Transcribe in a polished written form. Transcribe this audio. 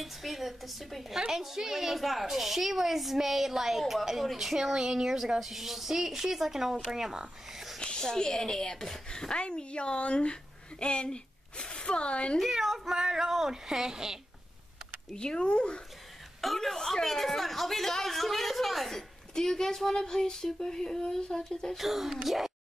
To be the superhero. And she was made like a trillion years ago. So she's like an old grandma. So, Shut up. I'm young and fun. Get off my lawn. You? Oh no, I'll be this one. I'll be this one. I'll be this one. Do you guys want to play superheroes after this? Yeah.